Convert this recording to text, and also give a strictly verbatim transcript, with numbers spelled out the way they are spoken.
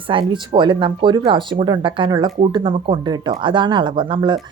Sandwich പോലെ നമുക്ക് ഒരു പ്രാവശ്യം കൂടെ ഉണ്ടാക്കാനുള്ള കൂട്ട് നമുക്കുണ്ട് കേട്ടോ. അതാണ് അളവ്. നമ്മൾ.